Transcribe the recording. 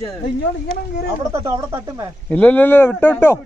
ഇല്ല ഇല്ല ഇല്ല, വിട്ടോ വിട്ടോ.